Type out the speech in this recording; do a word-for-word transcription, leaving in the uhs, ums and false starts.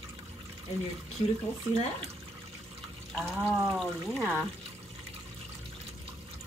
And your cuticle, see that? Oh, yeah.